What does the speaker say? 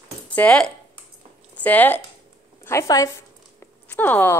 Sit. Sit. High five. Aw.